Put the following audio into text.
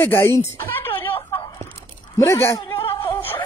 Murega indi. Murega.